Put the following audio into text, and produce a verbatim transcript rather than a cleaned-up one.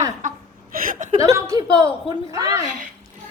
ระวังขี้โปคุณค่ะ